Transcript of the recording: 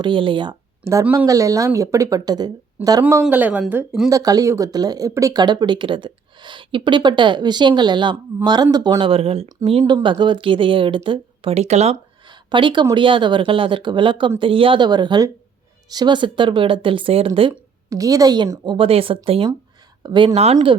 புரியலையா? தர்மங்கள் எல்லாம் எப்படிப்பட்டது? தர்மங்களை இந்த கலியுகத்தில் எப்படி கடைப்பிடிக்கிறது? இப்படிப்பட்ட விஷயங்கள் எல்லாம் மறந்து போனவர்கள் மீண்டும் பகவத்கீதையை எடுத்து படிக்கலாம். படிக்க முடியாதவர்கள், அதற்கு விளக்கம் தெரியாதவர்கள் சிவசித்தர் பீடத்தில் சேர்ந்து கீதையின் உபதேசத்தையும் 4.